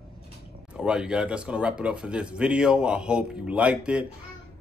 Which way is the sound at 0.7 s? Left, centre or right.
Centre.